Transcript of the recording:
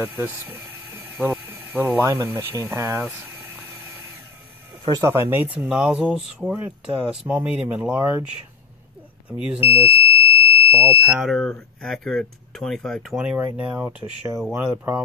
That this little Lyman machine has. First off, I made some nozzles for it, small, medium, and large. I'm using this ball powder Accurate 2520 right now to show one of the problems.